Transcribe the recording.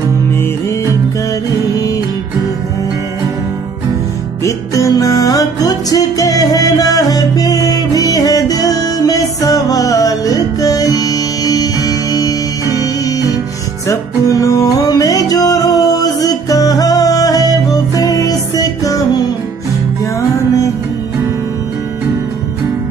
मेरे करीब है। कितना कुछ कहना है फिर भी है दिल में सवाल कई, सपनों में जो रोज कहा है वो फिर से कहूँ या नहीं।